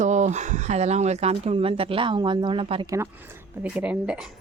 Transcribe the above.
So அதெல்லாம் உங்களுக்கு காமிக்க முடியுமான்னு தெரில. அவங்க வந்தோடனே பறிக்கணும். இப்போதைக்கு ரெண்டு.